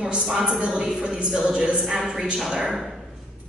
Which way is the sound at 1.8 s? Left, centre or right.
Centre.